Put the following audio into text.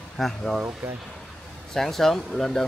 Ha. Rồi ok, sáng sớm lên đơn.